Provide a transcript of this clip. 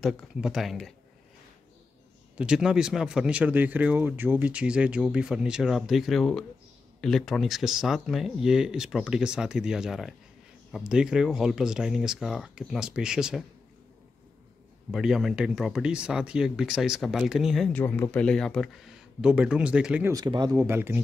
तक बताएंगे। तो जितना भी इसमें आप फर्नीचर देख रहे हो, जो भी चीज़ें, जो भी फर्नीचर आप देख रहे हो इलेक्ट्रॉनिक्स के साथ में, ये इस प्रॉपर्टी के साथ ही दिया जा रहा है। आप देख रहे हो hall plus dining इसका कितना स्पेशियस है, बढ़िया मेंटेन प्रॉपर्टी। साथ ही एक बिग साइज़ का बालकनी है, जो हम लोग पहले यहाँ पर दो बेडरूम्स देख लेंगे, उसके बाद वो बालकनी।